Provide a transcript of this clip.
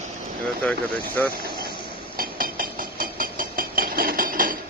Evet arkadaşlar.